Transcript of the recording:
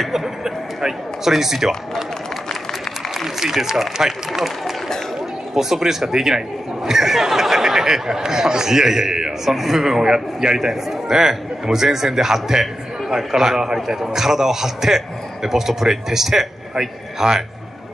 はい。それについては。についてですか。はい。ポストプレーしかできない。いやいやいやいや。その部分をやりたいな。ね、もう前線で張って。はい、体を張りたいと思います。体を張って、でポストプレーに徹して。はい。はい。